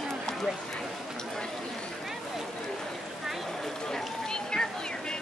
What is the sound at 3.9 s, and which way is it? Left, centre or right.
Run, centre.